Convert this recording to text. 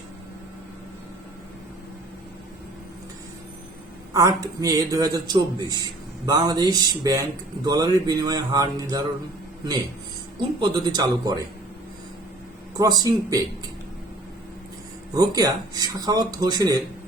8 মে 2024 Bangladesh bank ডলারের বিনিময়ে হার নির্ধারণে কোন পদ্ধতি চালু করে? Crossing peg. Rokeya Sakhawat হোসেনের।